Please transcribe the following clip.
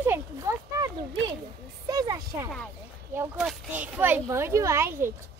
Gente, gostaram do vídeo? Vocês acharam? Eu gostei. Foi bom demais, gente.